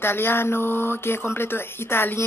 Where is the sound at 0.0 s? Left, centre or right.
Left.